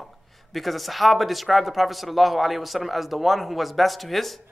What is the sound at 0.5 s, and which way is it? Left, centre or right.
A man's voice, centre.